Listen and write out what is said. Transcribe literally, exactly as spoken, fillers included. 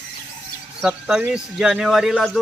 सत्तावीस जानेवारीला जो.